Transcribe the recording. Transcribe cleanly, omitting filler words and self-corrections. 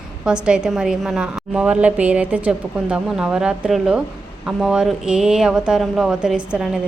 First అయితే మరి మన అమ్మవార్ల పేరైతే చెప్పుకుందాము. నవరాత్రుల్లో అమ్మవారు ఏ ఏ అవతారంలో అవతరిస్తారు అనేది.